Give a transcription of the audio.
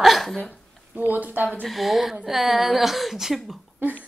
Entendeu? O outro tava de boa, mas esse não. É, não, de boa.